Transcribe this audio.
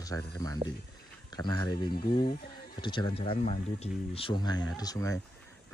Selesai dari mandi. Karena hari Minggu, jadi jalan-jalan mandi di sungai ya, di sungai.